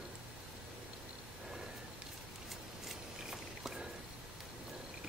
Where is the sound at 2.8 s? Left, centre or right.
Centre.